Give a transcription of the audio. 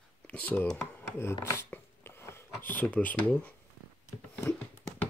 So it's super smooth.